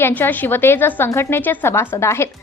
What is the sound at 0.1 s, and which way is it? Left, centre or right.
A woman's voice, left.